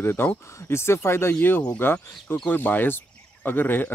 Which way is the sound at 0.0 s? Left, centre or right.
Left.